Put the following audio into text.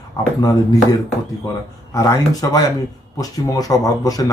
আপনার নিজের ক্ষতি করা। আর আইনসভায় আমি পশ্চিমবঙ্গ সহ ভারতবর্ষের।